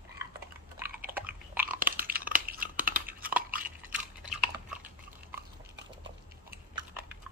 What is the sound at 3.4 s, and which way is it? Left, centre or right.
Crunch, right.